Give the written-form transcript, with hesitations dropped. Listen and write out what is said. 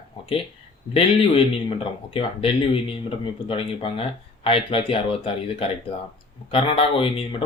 Okay, Delhi உயர்நீதிமன்றம். ஓகேவா, டெல்லி உயர்நீதிமன்றம் எப்போ தொடங்கியிருப்பாங்க? 1966. இது கரெக்டு தான். கர்நாடகா உயர்நீதிமன்றம்.